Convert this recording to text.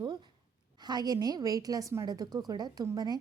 ಹಾಗೆಯೇ weight loss ಮಾಡೋದಕ್ಕೂ ಕೂಡ ತುಂಬಾ.